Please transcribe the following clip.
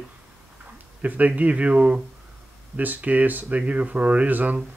If they give you this case, they give you for a reason.